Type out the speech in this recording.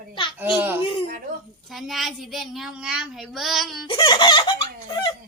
เออ สัญญาสิเด่นงามๆให้เบิ้ง